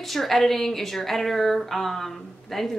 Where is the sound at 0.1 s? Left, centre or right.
Centre.